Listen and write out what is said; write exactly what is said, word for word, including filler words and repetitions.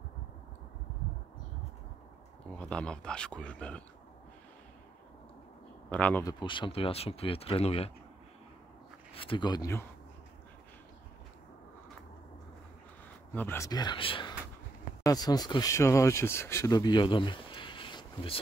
U Adama w daszku już były. Rano wypuszczam, to jastrząb tu je trenuję w tygodniu. Dobra, zbieram się. Wracam z kościoła, ojciec się dobijał do mnie. Mówię, co?